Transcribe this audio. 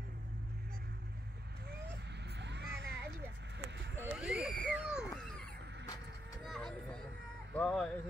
نه، نه، علی بیا. وای.